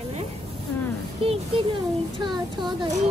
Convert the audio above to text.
ね。うん。昨日ちょうどいい。